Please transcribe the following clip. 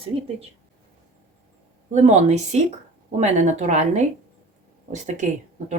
Світить. Лимонний сік. У мене натуральний. Ось такий натуральний.